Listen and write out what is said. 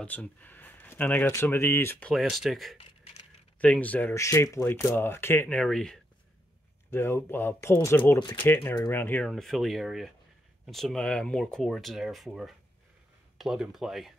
And I got some of these plastic things that are shaped like catenary, the poles that hold up the catenary around here in the Philly area, and some more cords there for plug and play.